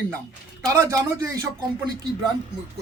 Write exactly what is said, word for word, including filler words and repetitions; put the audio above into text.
নাম। তারা জানো যে এইসব কোম্পানি কি ব্র্যান্ড।